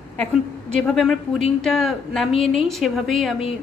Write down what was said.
এখন যেভাবে আমরা পুডিংটা নামিয়ে নেই সেভাবেই আমি